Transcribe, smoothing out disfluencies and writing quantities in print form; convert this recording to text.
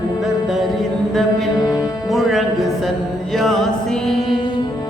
உணர்ந்தறிந்த பின் முழங்கு சந்நியாசி.